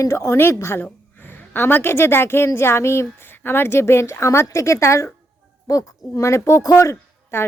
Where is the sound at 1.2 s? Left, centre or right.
Left.